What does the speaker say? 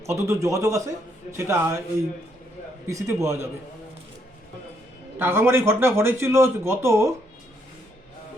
কতদূর যোগাযোগ আছে সেটা এই পিসিতে বোঝা যাবে। টাকামারি ঘটনা ঘটেছিল গত।